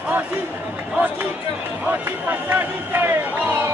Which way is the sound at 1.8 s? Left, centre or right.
Right.